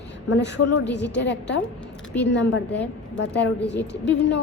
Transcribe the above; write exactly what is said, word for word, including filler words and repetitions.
মানে ষোলো ডিজিটের একটা পিন নাম্বার দেয় বা তেরো ডিজিট, বিভিন্ন।